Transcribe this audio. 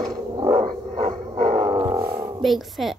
Big fat.